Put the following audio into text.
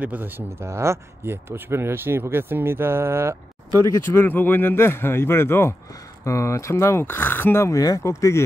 버섯입니다. 예, 또 주변을 열심히 보겠습니다. 또 이렇게 주변을 보고 있는데 이번에도 참나무 큰 나무에 꼭대기.